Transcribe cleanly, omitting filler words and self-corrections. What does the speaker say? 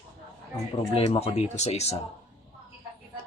Ang problema ko dito sa isa,